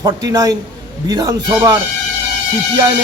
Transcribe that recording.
49 বিধানসভার সিপিআইএম।